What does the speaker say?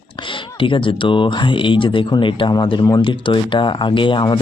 ঠিক আছে। তো এই যে দেখুন, এটা আমাদের মন্দির। তো এটা আগে আমাদের।